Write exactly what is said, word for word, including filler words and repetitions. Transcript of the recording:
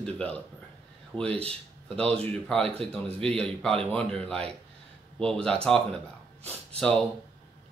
Developer, which for those of you that probably clicked on this video, you're probably wondering, like, what was I talking about? So